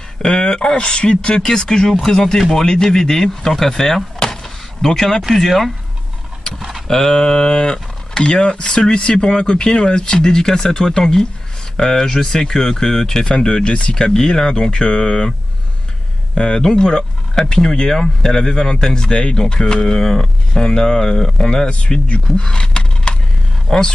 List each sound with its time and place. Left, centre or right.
0.2 s speech: centre
6.9 s speech: centre
16.3 s speech: left
21.6 s speech: left
22.3 s a sound: left
23.7 s speech: centre